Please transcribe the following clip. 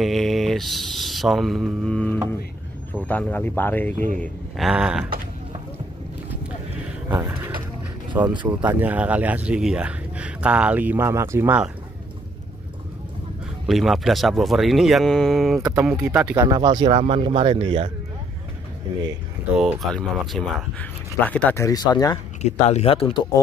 Sound Sultan Kalipare iki. Nah, sound Sultannya Kaliasri iki ya. K5 maksimal 15 subwoofer ini yang ketemu kita di Karnaval Siraman kemarin nih ya. Ini untuk K5 maksimal. Setelah kita dari soundnya, kita lihat untuk